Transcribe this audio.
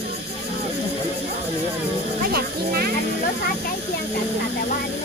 ก็อยากกินนะ รสชาติใกล้เคียงกันค่ะ แต่ว่าอันนี้